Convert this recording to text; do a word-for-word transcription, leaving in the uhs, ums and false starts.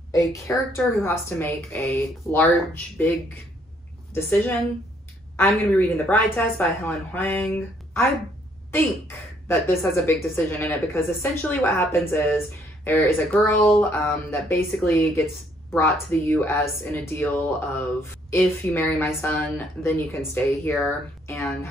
A character who has to make a large, big decision. I'm gonna be reading The Bride Test by Helen Hoang. I think that this has a big decision in it because essentially what happens is there is a girl um, that basically gets brought to the U S in a deal of, if you marry my son, then you can stay here and